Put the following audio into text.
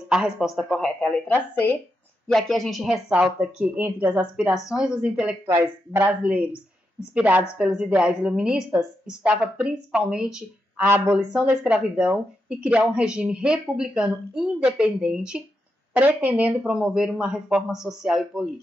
A resposta correta é a letra C. E aqui a gente ressalta que entre as aspirações dos intelectuais brasileiros inspirados pelos ideais iluministas estava principalmente a abolição da escravidão e criar um regime republicano independente, pretendendo promover uma reforma social e política.